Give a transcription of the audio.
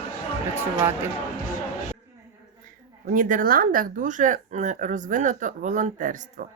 працювати. В Нідерландах дуже розвинуто волонтерство.